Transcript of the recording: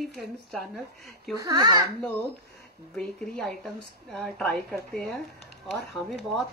Friends channel, क्योंकि हम लोग bakery items try करते हैं और हमें बहुत।